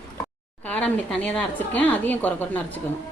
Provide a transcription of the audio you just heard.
காராமணி தனியாக தான் அரைச்சிருக்கேன், அதையும் குறை குறைன்னு அரைச்சிக்கோங்க.